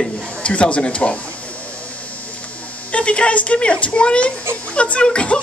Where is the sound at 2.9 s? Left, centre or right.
Left.